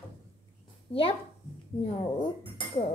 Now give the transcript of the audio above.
Giấc ngủ.